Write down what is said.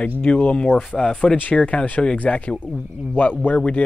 Do a little more footage here, kind of show you exactly where we did.